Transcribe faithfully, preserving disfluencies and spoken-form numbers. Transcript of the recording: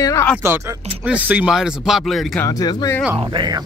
I, I thought uh, this C minus a popularity contest, man. Oh, damn.